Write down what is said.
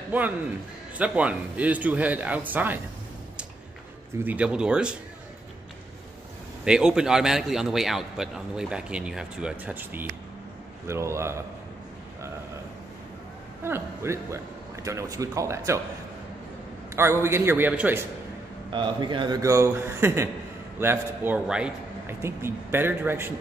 Step one is to head outside through the double doors. They open automatically on the way out, but on the way back in, you have to touch the little, I don't know, I don't know what you would call that. So, all right, what we get here, we have a choice. We can either go left or right. I think the better direction